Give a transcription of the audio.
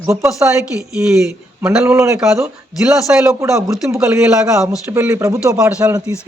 గొప్ప స్థాయికి ఈ మండలంలోనే కాదు జిల్లా స్థాయిలో కూడా గుర్తింపు కలిగేలాగా ముష్టిపల్లి ప్రభుత్వ పాఠశాలను.